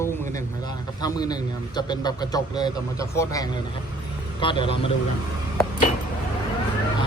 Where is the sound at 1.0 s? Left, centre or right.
Centre.